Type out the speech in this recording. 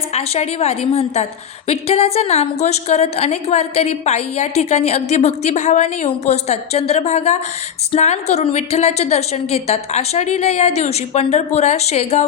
आषाढी वारी म्हणतात. विठ्ठलाचा नामघोष करत अनेक वारकरी पायी या ठिकाणी अगदी भक्तिभावाने येऊन पोहोचतात. चंद्रभागा स्नान करून विठ्ठलाचे दर्शन घेतात. आषाढीला या दिवशी पंढरपुरात शेगाव.